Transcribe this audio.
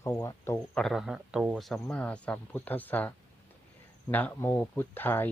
Bhagavato arahato sammāsambuddhassa. Namo buddhāya.